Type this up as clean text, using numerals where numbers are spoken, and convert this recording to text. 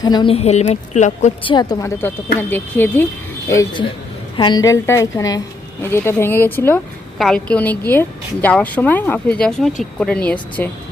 এখানে উনি helmet lock করছে, আর তোমাদের ততক্ষণে দেখিয়ে দিই। এই যে হ্যান্ডেলটা এখানে, এই যে এটা ভেঙে গেছিলো, কালকে উনি গিয়ে যাওয়ার সময়, অফিস যাওয়ার সময় ঠিক করে নিয়ে এসছে।